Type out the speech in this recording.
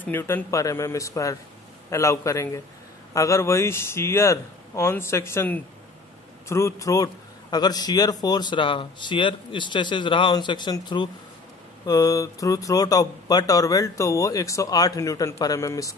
Newton per mm square allow करेंगे। अगर वही shear on section through throat, अगर shear force रहा, shear stresses रहा on section through throat of butt और वेल्ड, तो वो 108 न्यूटन पर mm।